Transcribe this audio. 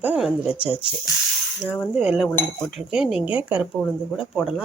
இப்போ அளந்து வச்சாச்சு. நான் வந்து வெள்ளை உளுந்து போட்டிருக்கேன். நீங்கள் கருப்பு உளுந்து கூட போடலாம்.